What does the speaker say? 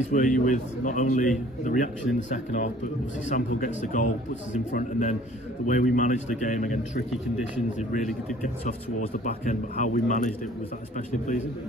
Were you with not only the reaction in the second half, but obviously Samphill gets the goal, puts us in front, and then the way we managed the game, again, tricky conditions, it really did get tough towards the back end, but how we managed it, was that especially pleasing?